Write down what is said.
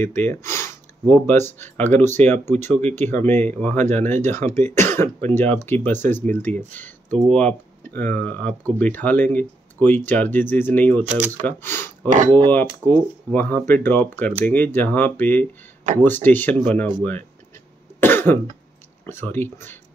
देते हैं। वो बस अगर उससे आप पूछोगे कि हमें वहाँ जाना है जहाँ पे पंजाब की बसेस मिलती हैं, तो वो आपको बिठा लेंगे, कोई चार्जेस नहीं होता है उसका, और वो आपको वहाँ पे ड्रॉप कर देंगे जहाँ पे वो स्टेशन बना हुआ है। सॉरी।